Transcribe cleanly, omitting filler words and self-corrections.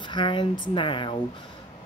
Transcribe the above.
Hand now.